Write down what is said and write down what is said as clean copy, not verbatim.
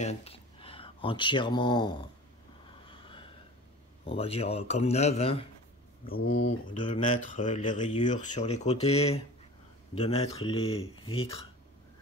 Entièrement, on va dire comme neuve, hein, ou de mettre les rayures sur les côtés, de mettre les vitres.